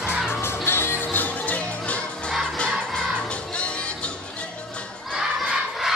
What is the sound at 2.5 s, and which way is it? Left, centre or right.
Music, centre.